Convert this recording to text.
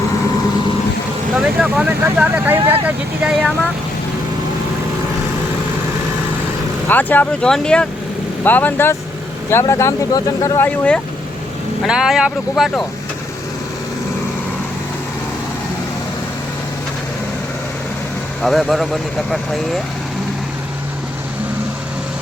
તો મિત્રો, કોમેન્ટ કરજો આપણે કયું ટ્રેક્ટર જીતી જાય આમાં. આ છે આપણું જોન ડિયર 5210, જે આપણા ગામથી ટોચન કરવા આવ્યું છે. અને આ છે આપણું કુબાટો. હવે બરોબરની ટક્કર થઈ છે.